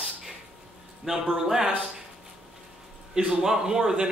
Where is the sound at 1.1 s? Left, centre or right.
Centre.